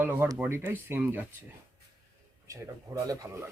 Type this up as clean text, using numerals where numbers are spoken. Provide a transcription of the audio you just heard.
All over বডিটাই same যাচ্ছে। আচ্ছা, এটা ঘোরালে ভালো লাগে।